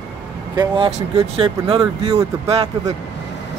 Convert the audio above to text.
Catwalk's in good shape. Another view at the back of the